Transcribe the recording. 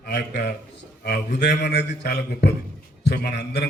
ఆ యొక్క ఆ హృదయం అనేది చాలా గొప్పది. సో మన అందరం.